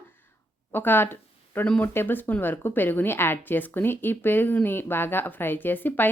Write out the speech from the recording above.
ఒక 2-3 table spoon వరకు పెరుగుని యాడ్ చేసుకుని ఈ పెరుగుని బాగా ఫ్రై చేసి పై